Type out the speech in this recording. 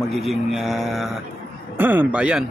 Magiging bayan.